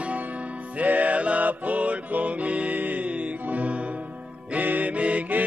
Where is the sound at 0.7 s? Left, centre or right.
Right.